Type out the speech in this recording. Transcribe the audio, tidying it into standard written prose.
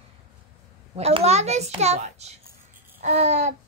What do we A lot of let you stuff. watch?